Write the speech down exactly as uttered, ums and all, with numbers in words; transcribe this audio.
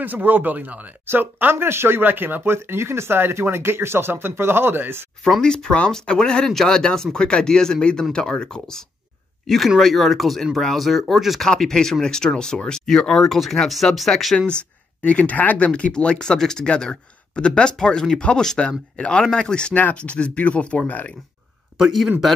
Some world building on it. So I'm gonna show you what I came up with, and you can decide if you wanna get yourself something for the holidays. From these prompts, I went ahead and jotted down some quick ideas and made them into articles. You can write your articles in browser or just copy paste from an external source. Your articles can have subsections, and you can tag them to keep like subjects together. But the best part is when you publish them, it automatically snaps into this beautiful formatting. But even better,